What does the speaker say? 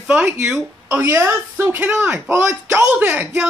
Fight you? Oh yeah? So can I. Well, let's go then! Yeah,